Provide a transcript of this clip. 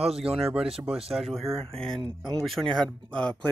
How's it going, everybody? It's your boy Sagil here, and I'm going to be showing you how to play